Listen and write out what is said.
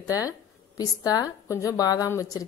பிஸ்தா, கொஞ்சம் பாதாம் வச்சுருக்கேன்.